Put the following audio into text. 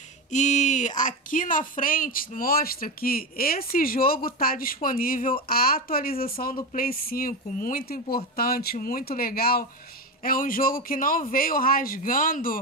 E aqui na frente mostra que esse jogo está disponível a atualização do Play 5. Muito importante, muito legal. É um jogo que não veio rasgando.